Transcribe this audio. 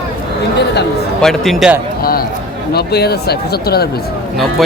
তিনটে দাম। কয়টা? তিনটা? হ্যাঁ, 90,000 চাই, 75,000 পেয়েছি। 90।